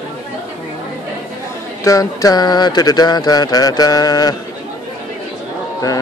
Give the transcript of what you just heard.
Dun, da, da, da, da, da, da, da.